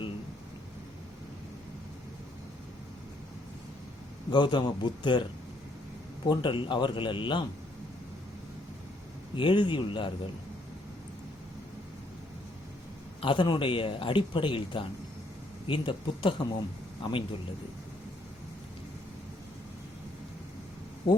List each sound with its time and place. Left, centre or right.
4.3 s speech: centre
9.3 s speech: left
13.2 s speech: left
21.0 s speech: left